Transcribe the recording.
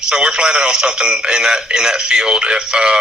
So we're planning on something in that field if